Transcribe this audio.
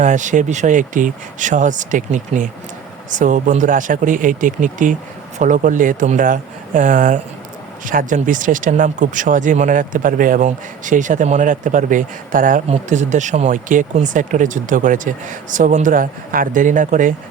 সে বিষয়ে একটি সহজ টেকনিক নিয়ে। সো বন্ধুরা, আশা করি এই টেকনিকটি ফলো করলে তোমরা সাতজন বীরশ্রেষ্ঠের নাম খুব সহজেই মনে রাখতে পারবে এবং সেই সাথে মনে রাখতে পারবে তারা মুক্তিযুদ্ধের সময় কে কোন সেক্টরে যুদ্ধ করেছে। সো বন্ধুরা, আর দেরি না করে